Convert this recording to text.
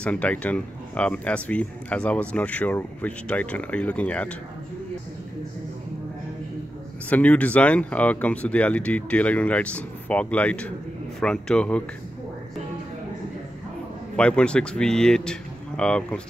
Nissan Titan SV, as I was not sure which Titan are you looking at. It's a new design, comes with the LED daylight lights, fog light, front tow hook, 5.6 V8, comes.